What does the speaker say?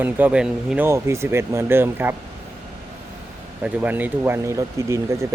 ก็เป็น Hino P11 เหมือนเดิมครับ ปัจจุบันนี้ทุกวันนี้รถที่ดินก็จะ